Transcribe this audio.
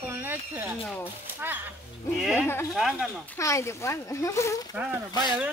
Con leche. No. Bien, zángano. Ay, ¿de cuándo? Zángano, vaya a ver.